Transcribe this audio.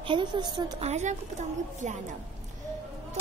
Hello दोस्तों, तो आज मैं आपको बताऊंगी प्लानर। तो